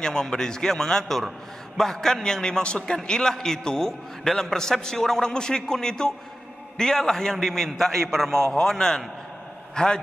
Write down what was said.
Yang memberi rezeki, yang mengatur. Bahkan yang dimaksudkan ilah itu dalam persepsi orang-orang musyrikun itu, dialah yang dimintai permohonan.